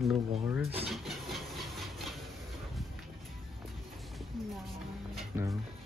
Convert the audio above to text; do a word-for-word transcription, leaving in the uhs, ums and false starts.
Little walrus? No. No.